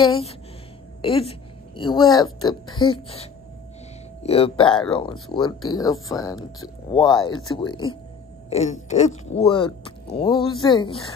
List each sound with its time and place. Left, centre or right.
0.1 s speech: left
4.2 s speech: left
8.5 s wail: left
8.8 s speech: left